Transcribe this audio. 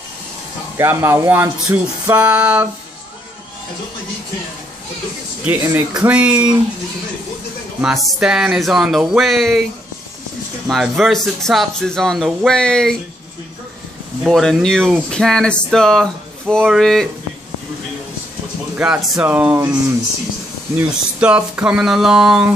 Got my 125. Getting it clean. My stand is on the way. My Versatops is on the way. Bought a new canister for it. Got some new stuff coming along.